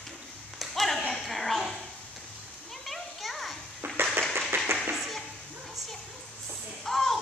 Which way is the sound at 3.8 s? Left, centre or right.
Right.